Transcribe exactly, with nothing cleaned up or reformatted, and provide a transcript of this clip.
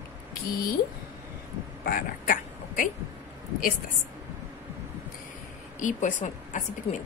Aquí para acá, ¿ok? Estas. Y pues son así pigmentadas.